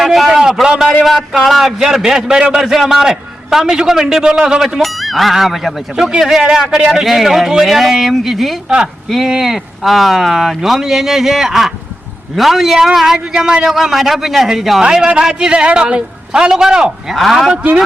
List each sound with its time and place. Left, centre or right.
0.0 s a sound: centre
1.0 s a man's voice: centre
4.8 s a man's voice: centre
13.7 s speech: centre
14.8 s a man's voice: centre
17.2 s speech: centre
17.5 s speech: right